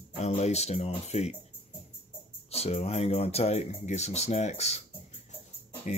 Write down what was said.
Unlaced and on feet. So hang on tight, get some snacks.